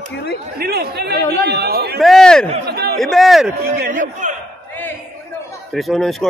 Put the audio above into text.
Iber! Iber! 3-1 score.